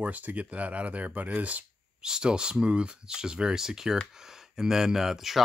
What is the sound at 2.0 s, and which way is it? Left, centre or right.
Speech, centre.